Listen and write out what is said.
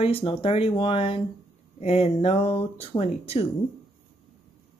No 31, and no 22.